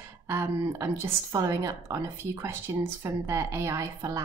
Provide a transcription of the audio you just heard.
I'm just following up on a few questions from their AI for